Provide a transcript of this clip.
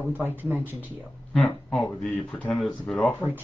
We'd like to mention to you. Yeah. Oh, the pretend it's a good offer?